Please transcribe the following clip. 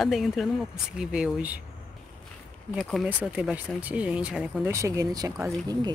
Dentro, eu não vou conseguir ver hoje. Já começou a ter bastante gente, olha, quando eu cheguei não tinha quase ninguém.